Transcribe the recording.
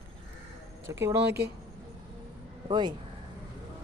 ചൊക്കെ ഇവിടെ നോക്കിയേ. ഓയ്.